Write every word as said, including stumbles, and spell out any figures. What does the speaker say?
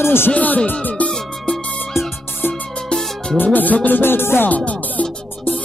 والشيراني وغوتهم البيت.